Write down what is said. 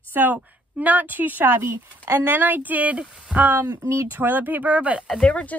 So not too shabby. And then I did need toilet paper, but